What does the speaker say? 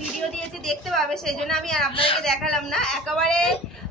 Video দিয়েছি, দেখতে পাবে, সেই জন্য আমি আর আপনাদেরকে দেখালাম না। একেবারে।